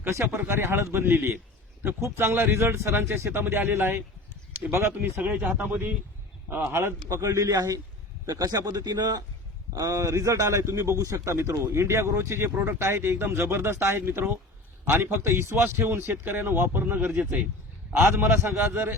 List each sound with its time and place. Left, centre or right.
0.0 s a man's voice: right
5.5 s a man's voice: right
6.7 s a man's voice: right
9.7 s a man's voice: right
16.8 s speech: right
18.0 s a man's voice: right